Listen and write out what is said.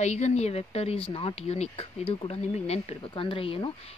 Eigen A vector is not unique. ಇದು ಕೂಡ ನಿಮಗೆ ನೆನಪಿರ್ಬೇಕು. ಅಂದರೆ ಏನು?